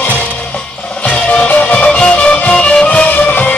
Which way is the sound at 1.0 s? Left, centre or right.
Left.